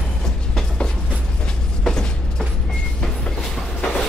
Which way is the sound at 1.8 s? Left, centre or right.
Centre.